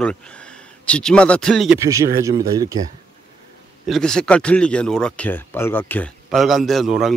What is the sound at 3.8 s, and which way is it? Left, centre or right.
Speech, centre.